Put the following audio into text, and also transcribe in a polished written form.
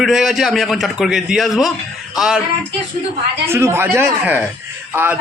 হয়ে গেছে, আমি এখন চট করে দিয়ে আসবো। আর আজকে শুধু ভাজা শুধু ভাজা, হ্যাঁ। আর।